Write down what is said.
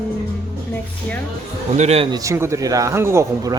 Next year. 오늘은 이 친구들이랑 한국어 공부를.